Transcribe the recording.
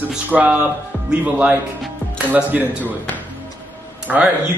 Subscribe, leave a like, and let's get into it. All right, you